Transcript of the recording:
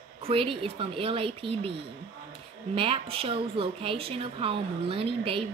Credit is from LAPD. Map shows location of home of Lonnie Davis.